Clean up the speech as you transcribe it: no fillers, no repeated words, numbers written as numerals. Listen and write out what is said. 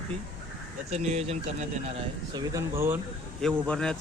याचं नियोजन करण्यात येणार आहे. संविधान भवन हे उभारण्याचं.